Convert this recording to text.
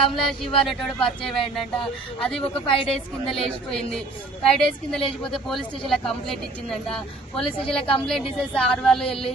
కమలా శివ అనేటోడు పరిచయం అయిందంట. అది ఒక 5 డేస్ కింద లేచిపోయింది. 5 డేస్ కింద లేచిపోతే పోలీస్ స్టేషన్ లో కంప్లైంట్ ఇచ్చిందంట. పోలీస్ స్టేషన్ లో కంప్లైంట్ ఇస్తే సార్ వాళ్ళు వెళ్ళి.